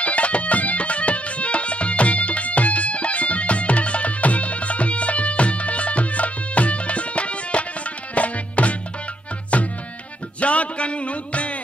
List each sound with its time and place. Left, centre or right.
0.0 s music: left
9.5 s tabla: left
10.4 s a sound: left